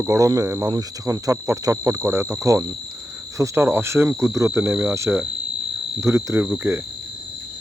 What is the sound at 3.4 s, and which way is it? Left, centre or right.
Speech, right.